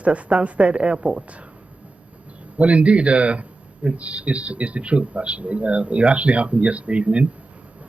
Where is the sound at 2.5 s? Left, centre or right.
Right.